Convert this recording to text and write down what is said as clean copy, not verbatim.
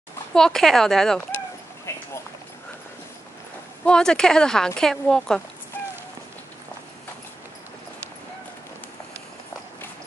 Walk cat 啊！我哋喺度。哇！隻 cat 喺度行 cat walk 啊！